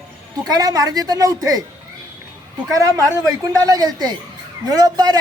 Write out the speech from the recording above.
तुकाराम महाराज तर नव्हते, तुकाराम महाराज वैकुंठाला गेलते. निळोबा.